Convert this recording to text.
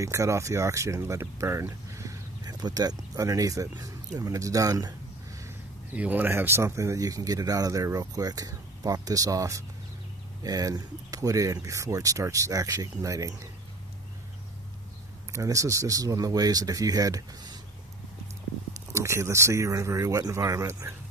You can cut off the oxygen and let it burn. And put that underneath it. And when it's done, you want to have something that you can get it out of there real quick. Pop this off and put it in before it starts actually igniting. And this is one of the ways that if you had, okay, let's say you're in a very wet environment.